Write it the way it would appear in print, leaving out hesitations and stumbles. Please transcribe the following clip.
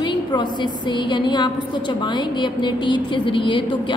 process से, यानी आप उसको चबाएंगे अपने टीथ के ज़रिए, तो क्या